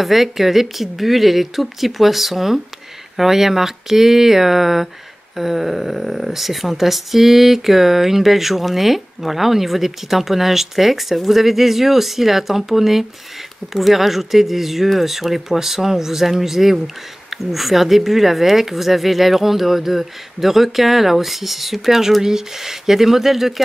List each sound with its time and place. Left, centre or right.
0.0 s speech: centre